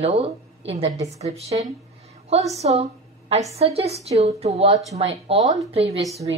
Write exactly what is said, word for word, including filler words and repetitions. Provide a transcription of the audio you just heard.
Below in the description. Also, I suggest you to watch my all previous videos.